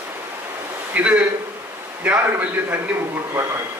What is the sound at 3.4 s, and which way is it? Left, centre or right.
Speech, right.